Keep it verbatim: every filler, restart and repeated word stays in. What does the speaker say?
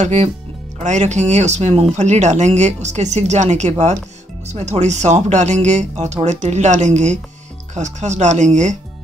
करके कढ़ाई रखेंगे, उसमें मूंगफली डालेंगे। उसके सिक जाने के बाद उसमें थोड़ी सौंफ डालेंगे और थोड़े तिल डालेंगे, खसखस डालेंगे।